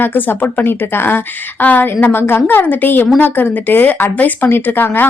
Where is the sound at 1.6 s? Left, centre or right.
Left.